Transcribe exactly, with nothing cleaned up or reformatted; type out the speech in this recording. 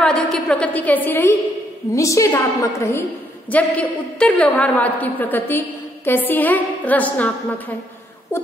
की प्रकृति कैसी रही? निषेधात्मक रही, जबकि उत्तर व्यवहारवाद की प्रकृति कैसी है? रचनात्मक है।